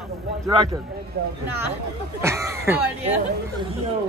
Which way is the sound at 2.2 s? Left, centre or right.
Centre.